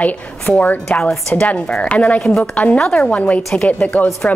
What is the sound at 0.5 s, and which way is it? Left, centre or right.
A woman's voice, centre.